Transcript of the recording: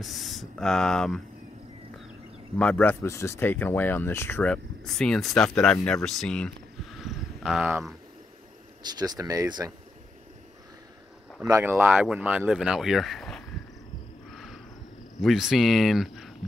My breath was just taken away on this trip. Seeing stuff that I've never seen. It's just amazing. I'm not gonna lie, I wouldn't mind living out here. We've seen